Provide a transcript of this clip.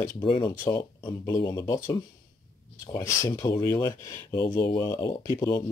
It's brown on top and blue on the bottom. It's quite simple really, although a lot of people don't